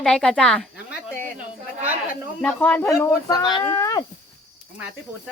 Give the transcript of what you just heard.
ใดก็จ้า มาแต่นครพนม นครพนมฟาด มาที่โพนส